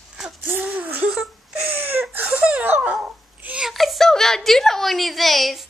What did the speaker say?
I so gotta do that one of these days.